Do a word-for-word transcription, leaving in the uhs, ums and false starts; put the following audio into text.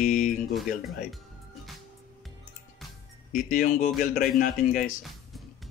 Google Drive. Dito yung Google Drive natin, guys.